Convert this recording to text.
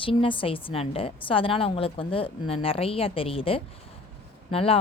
சின்ன சைஸ் நண்டு. ஸோ அதனால் உங்களுக்கு வந்து நிறையா தெரியுது நல்லா.